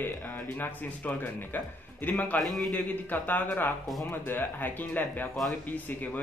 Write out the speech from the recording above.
Linux install කරන එක. ඉතින් මම කලින් වීඩියෝ එකේදී කතා කරා කොහොමද hacking lab එකක් ඔයාගේ PC එකේ.